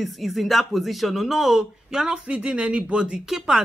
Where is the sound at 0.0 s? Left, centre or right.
Centre.